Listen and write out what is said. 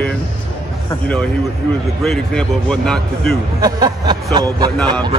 You know, he was a great example of what not to do. So, but nah, but.